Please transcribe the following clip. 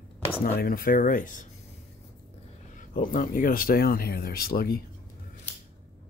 It's not even a fair race. Oh, no, you gotta stay on here there, Sluggy.